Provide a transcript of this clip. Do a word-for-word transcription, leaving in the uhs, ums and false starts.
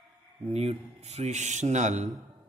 Nutritional.